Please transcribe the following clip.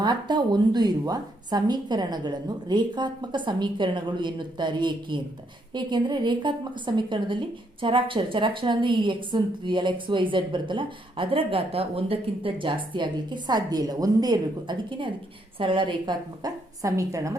ಘಾತ 1 ಇರುವ ಸಮೀಕರಣಗಳನ್ನು ರೇಖಾತ್ಮಕ ಸಮೀಕರಣಗಳು ಎನ್ನುತ್ತಾರೆ ಏಕೆ ಅಂತ. ಏಕೆಂದರೆ ರೇಖಾತ್ಮಕ ಸಮೀಕರಣದಲ್ಲಿ ಚರಾಕ್ಷರ, ಚರಾಕ್ಷರ ಅಂದರೆ ಈ ಎಕ್ಸ್ ಅಂತ ಇದೆಯಲ್ಲ, X Y Z ಬರುತ್ತಲ್ಲ, ಅದರ ಘಾತ ಒಂದಕ್ಕಿಂತ ಜಾಸ್ತಿ ಆಗಲಿಕ್ಕೆ ಸಾಧ್ಯ ಇಲ್ಲ, ಒಂದೇ ಇರಬೇಕು. ಅದಕ್ಕೇ ಅದಕ್ಕೆ ಸರಳ ರೇಖಾತ್ಮಕ ಸಮೀಕರಣ.